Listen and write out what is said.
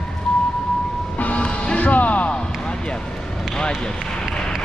Ушел! Молодец, молодец.